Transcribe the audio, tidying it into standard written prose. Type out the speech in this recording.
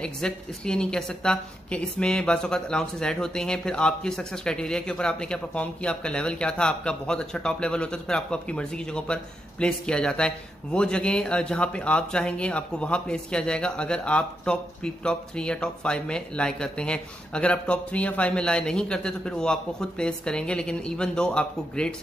Exact इसलिए नहीं कह सकता कि इसमें बाज़ औक़ात अलाउंसेज ऐड होते हैं, फिर आपके सक्सेस क्राइटेरिया के ऊपर आपने क्या परफॉर्म किया, आपका लेवल क्या था, आपका बहुत अच्छा टॉप लेवल होता है तो फिर आपको आपकी मर्जी की जगहों पर प्लेस किया जाता है। वो जगह जहाँ पे आप चाहेंगे आपको वहाँ प्लेस किया जाएगा अगर आप टॉप 3 या टॉप 5 में लाई करते हैं। अगर आप टॉप 3 या 5 में लाई नहीं करते तो फिर वो आपको खुद प्लेस करेंगे, लेकिन इवन दो आपको ग्रेड।